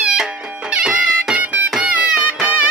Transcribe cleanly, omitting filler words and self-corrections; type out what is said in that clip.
(no speech)